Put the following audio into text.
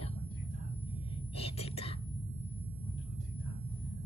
And TikTok.